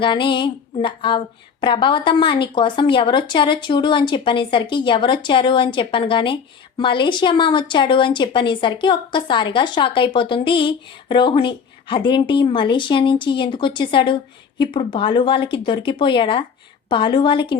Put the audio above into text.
కానీ ప్రభావతమ్మ నీ కోసం ఎవరొచ్చారో చూడు అని చెప్పనేసరికి ఎవరొచ్చారు అని చెప్పను కానీ మలేషియా మామ వచ్చాడు అని చెప్పనేసరికి ఒక్కసారిగా షాక్ అయిపోతుంది రోహిణి. అదేంటి మలేషియా నుంచి ఎందుకు వచ్చేసాడు? ఇప్పుడు బాలు వాళ్ళకి దొరికిపోయాడా? బాలు వాళ్ళకి